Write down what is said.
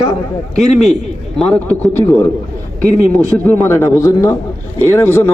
কৃমি মারাত্মক ক্ষতিকর। কৃমি মসজিদগুলো মানে না, বুঝেন না? এর।